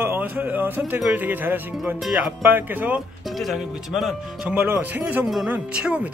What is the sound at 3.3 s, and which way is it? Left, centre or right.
Speech, centre.